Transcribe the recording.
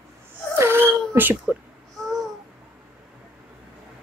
We should put.